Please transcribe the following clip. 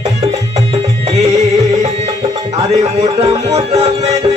ए, अरे मोटा मोटा।